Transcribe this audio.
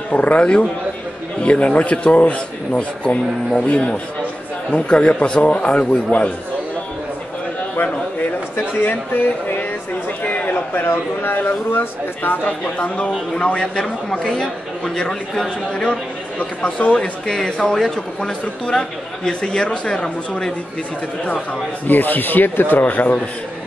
Por radio y en la noche todos nos conmovimos. Nunca había pasado algo igual. Bueno, este accidente se dice que el operador de una de las grúas estaba transportando una olla termo como aquella con hierro líquido en su interior. Lo que pasó es que esa olla chocó con la estructura y ese hierro se derramó sobre 17 trabajadores. 17 trabajadores.